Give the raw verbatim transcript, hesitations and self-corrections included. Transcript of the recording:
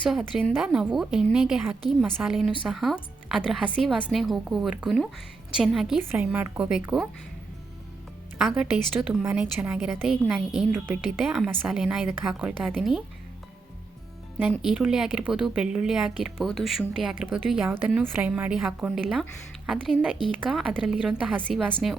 So ಅದರಿಂದ ನಾವು ಎಣ್ಣೆಗೆ ಹಾಕಿ ಮಸಾಲೆನೂ ಸಹ ಅದರ ಹಸಿ ವಾಸನೆ ಹೋಗೋವರೆಗೂ ಚೆನ್ನಾಗಿ ಫ್ರೈ ಮಾಡ್ಕೋಬೇಕು. ಆಗ ಟೇಸ್ಟು ತುಂಬಾ ಚೆನ್ನಾಗಿರುತ್ತೆ. ಈಗ ನಾನು ಏನು ರುಬ್ಬಿಟ್ಟಿದ್ದೆ ಆ ಮಸಾಲೆನ ಇದಕ್ಕೆ ಹಾಕ್ಕೊಳ್ತಾ ಇದ್ದೀನಿ. ನಾನು ಈರುಳ್ಳಿ ಆಗಿರ್ಬೋದು, ಬೆಳ್ಳುಳ್ಳಿ ಆಗಿರ್ಬೋದು, ಶುಂಠಿ ಆಗಿರ್ಬೋದು ಯಾವುದನ್ನು ಫ್ರೈ ಮಾಡಿ ಹಾಕ್ಕೊಂಡಿಲ್ಲ. ಅದರಿಂದ ಈಗ ಅದರಲ್ಲಿರುವಂಥ ಹಸಿ ವಾಸನೆ.